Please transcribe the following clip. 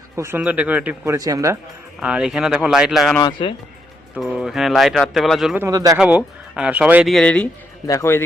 খুব সুন্দর ডেকোরেটিভ করেছি আমরা। আর এখানে দেখো লাইট লাগানো আছে, তো এখানে লাইট রাত্রেবেলা জ্বলবে, তোমাদের দেখাবো। আর সবাই এদিকে রেডি, দেখো এদিকে।